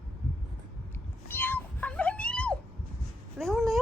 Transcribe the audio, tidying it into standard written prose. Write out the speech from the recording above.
เมียวหันมาทางนี้เร็ว เร็วเร็ว